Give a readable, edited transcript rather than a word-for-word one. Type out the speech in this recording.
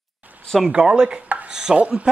Some garlic, salt and pepper.